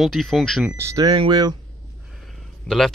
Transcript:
Multifunction steering wheel. The left.